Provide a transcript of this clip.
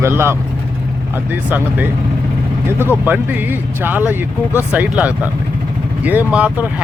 వెళ్దాం, అది సంగతి. ఎందుకో బండి చాలా ఎక్కువగా సైడ్ లాగుతుంది, ఏ మాత్రం.